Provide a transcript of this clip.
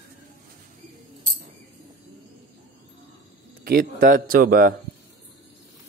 Kita coba.